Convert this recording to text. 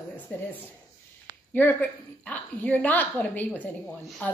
This, that is, you're not going to be with anyone.